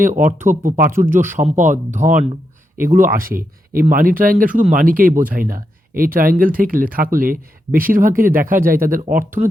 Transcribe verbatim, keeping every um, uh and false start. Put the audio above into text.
অর্থ, প্রাচুর্য, সম্পদ, ধন এগুলো আসে। এই মানি ট্রায়াঙ্গেল শুধু মানিকেই বোঝায় না। এই ট্রায়াঙ্গেল থেকে থাকলে বেশিরভাগ ক্ষেত্রে দেখা যায় তাদের অর্থনৈতিক।